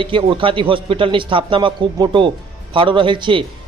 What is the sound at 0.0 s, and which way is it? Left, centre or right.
A man's voice, right.